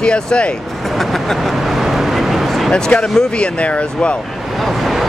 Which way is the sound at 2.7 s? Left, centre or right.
Centre.